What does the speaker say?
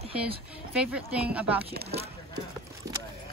His favorite thing about you?